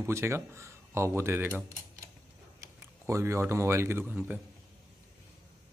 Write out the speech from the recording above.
पूछेगा और वो दे देगा कोई भी ऑटोमोबाइल की दुकान पे।